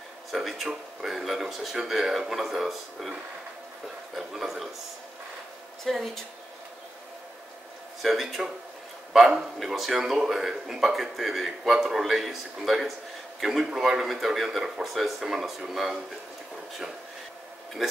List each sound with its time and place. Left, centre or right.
0.3 s speech: centre
4.2 s speech: centre
5.9 s speech: centre
8.0 s speech: centre